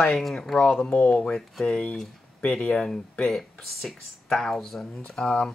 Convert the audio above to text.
Playing rather more with the Bideian BIP 6000.